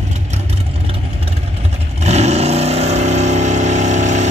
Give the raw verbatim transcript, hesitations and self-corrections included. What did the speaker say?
(no speech)